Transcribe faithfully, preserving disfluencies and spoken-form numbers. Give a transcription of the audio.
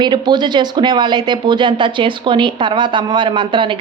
మీరు పూజ చేసుకునే వాళ్ళైతే పూజ అంతా చేసుకొని తర్వాత అమ్మవారి మంత్రాన్ని.